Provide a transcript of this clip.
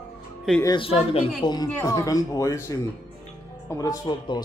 Hei Ezra te kan pawm kan buai sin a mut a chhuak tawh.